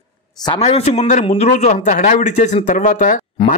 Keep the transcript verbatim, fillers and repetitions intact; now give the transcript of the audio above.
సమావేశం ఉందని ముందు రోజు అంత హడావిడి చేసిన తర్వాత.